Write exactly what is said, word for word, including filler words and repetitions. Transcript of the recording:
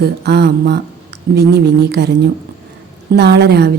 ആ അമ്മ വിങ്ങി വിങ്ങി കരഞ്ഞു. നാളെ രാവിലെ.